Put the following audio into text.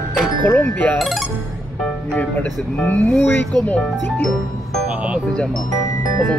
En Colombia, me parece muy como sitio. ¿Cómo se llama? Como